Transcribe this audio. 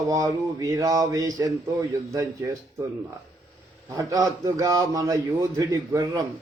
వారు వీరావేశంతో యుద్ధం చేస్తున్నారు. హఠాత్తుగా మన యోధుడి గుర్రం.